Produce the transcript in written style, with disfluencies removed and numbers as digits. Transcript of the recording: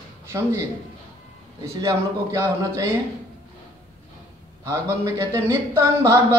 समझिए। तो इसलिए हम लोग को क्या होना चाहिए? भागवत में कहते हैं नित्यं भागवत।